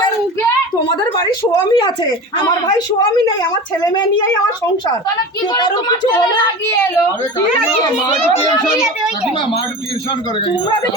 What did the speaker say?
মুখে। তোমাদের বাড়ি স্বামী আছে, আমার ভাই স্বামী নেই, আমার ছেলে মেয়ে নিয়েই আমার সংসার। তাহলে কি করে তোমার কারোর কিছু হলে ছেলে লাগিয়ে এলো? আরে কাকিমা, মা একটু টেনশন, কাকিমা, মা একটু টেনশন করে কাকিমা। তোমরা।